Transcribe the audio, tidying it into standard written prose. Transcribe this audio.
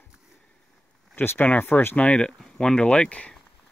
Just spent our first night at Wonder Lake.